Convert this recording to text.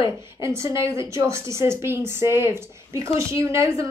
And to know that justice has been served, because you know the